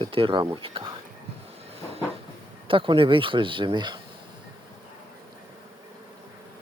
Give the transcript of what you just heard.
Рамочках. Так вони вийшли з зими.